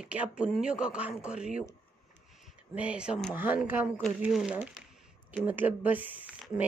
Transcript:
क्या पुण्य का काम कर रही हूँ, मैं ऐसा महान काम कर रही हूँ ना कि मतलब बस। मैं।